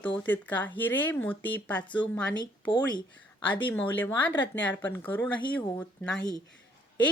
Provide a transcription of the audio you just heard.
तितका हिरे, मोती, पाचू, माणिक, पोळी आदी मौल्यवान रत्ने अर्पण करूनही होत नाही.